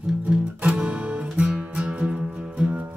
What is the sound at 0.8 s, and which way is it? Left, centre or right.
Music, right.